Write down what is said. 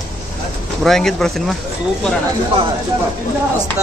Bro, ಹೆಂಗಿತ್ತು bro cinema? Super ಅಣ್ಣ.